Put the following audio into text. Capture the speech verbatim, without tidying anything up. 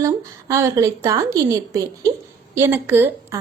அவர்களை தாங்கி நிற்பேன். எனக்கு.